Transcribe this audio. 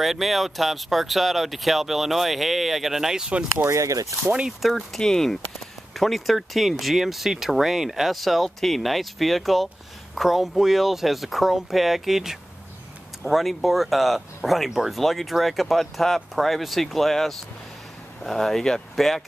Brad Mayo, Tom Sparks Auto, DeKalb, Illinois. Hey, I got a nice one for you. I got a 2013 GMC Terrain SLT. Nice vehicle. Chrome wheels, has the chrome package. Running boards, luggage rack up on top, privacy glass. You got back